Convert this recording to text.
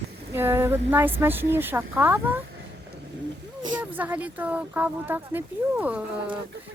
Найсмачніша кава. Ну, я взагалі-то каву так не п'ю.